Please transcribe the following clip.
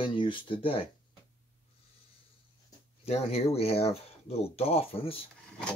In use today. Down here we have little dolphins.